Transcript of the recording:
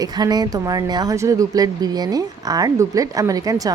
এখানে তোমার নেওয়া হয়েছিল 2 প্লেট বিরিয়ানি আর 2 plate American chowmein.